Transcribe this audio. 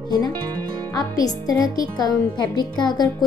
है ना। आप इस तरह की फैब्रिक का अगर कोई